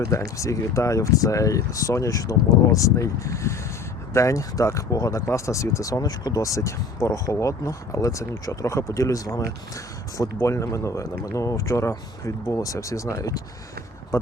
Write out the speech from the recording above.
День. Всіх вітаю в цей сонячно-морозний день. Так, погода класна, світить сонечко, досить прохолодно, але це нічого. Трохи поділюсь з вами футбольними новинами. Ну, вчора відбулося, всі знають,